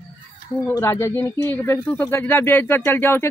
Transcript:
ओ राजा जी ने की, भाई तू तो गजरा बेचतो चल जाओ छे।